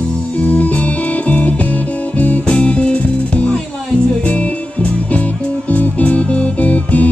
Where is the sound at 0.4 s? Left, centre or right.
Left.